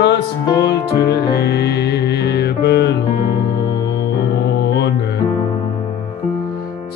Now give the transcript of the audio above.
Das wollte er belohnen.